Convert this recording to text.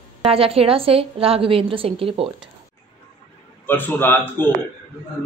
राजाखेड़ा से राघवेंद्र सिंह की रिपोर्ट। परसों रात को।